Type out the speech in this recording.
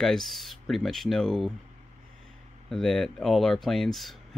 Guys pretty much know that all our planes